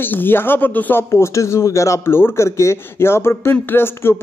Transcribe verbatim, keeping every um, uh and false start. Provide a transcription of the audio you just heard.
यहाँ पर दोस्तों आप पोस्टर्स वगैरह अपलोड करके यहाँ पर पिंटरेस्ट के ऊपर।